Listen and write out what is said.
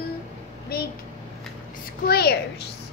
Big squares.